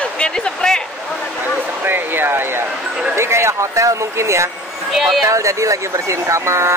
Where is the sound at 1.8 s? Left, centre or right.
Right.